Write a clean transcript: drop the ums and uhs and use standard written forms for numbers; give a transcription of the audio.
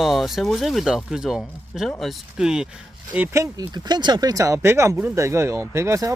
세모제비다. 그죠? 그죠? 팽창, 팽창. 배가 안 부른다 이거요. 배가 생각.